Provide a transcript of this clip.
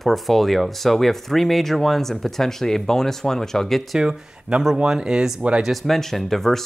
Portfolio. So we have three major ones and potentially a bonus one, which I'll get to. Number one is what I just mentioned,